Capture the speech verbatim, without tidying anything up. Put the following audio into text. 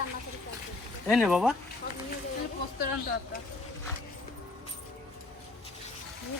এই নে বাবা। পোস্ত রান্না।